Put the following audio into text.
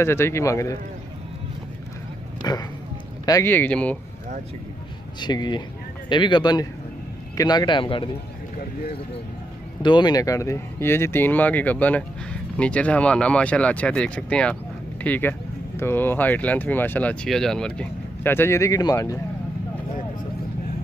ਚਾਚਾ ਜੀ, ਕੀ ਮੰਗਦੇ? ਹੈ ਕੀ ਹੈਗੀ ਜੰਮੂ? ਛਿੱਗੀ। ਇਹ ਵੀ ਗੱਭਣ? ਕਿੰਨਾ ਕੁ ਟਾਈਮ ਕੱਢਦੀ? 2 महीने ਕੱਢਦੀ। ये जी 3 माह की गब्बन है। नीचे से हवाना माशाल्लाह अच्छा है, देख सकते हैं आप, ठीक है। तो हाइट लेंथ भी माशाल्लाह अच्छी है जानवर की। चाचा जी, ਇਹਦੀ ਕੀ ਡਿਮਾਂਡ है?